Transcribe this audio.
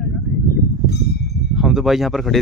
हम तो भाई यहाँ पर खड़े।